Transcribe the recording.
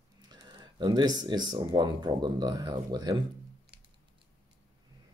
And this is one problem that I have with him.